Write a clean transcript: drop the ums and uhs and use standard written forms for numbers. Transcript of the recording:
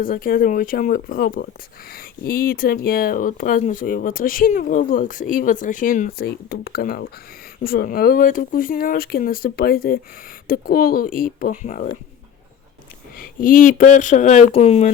Закритими очами в Roblox. І це я от праздную своє возвращение в Roblox і возвращение на цей YouTube канал. Ну що, наливайте вкусняшки, насипайте колу і погнали. І перша гра, яку ми